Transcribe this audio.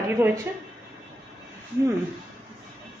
রয়েছে।